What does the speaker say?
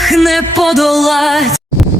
Не подолать.